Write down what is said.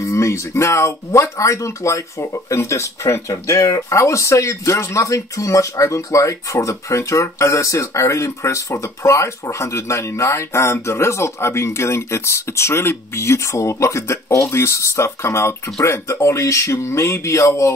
Amazing. Now, what I don't like for in this printer, there, I would say there's nothing too much I don't like for the printer. As I said, I really impressed for the price, for $199, and the result I've been getting, it's really beautiful. Look at all these stuff come out to print. The only issue, maybe I will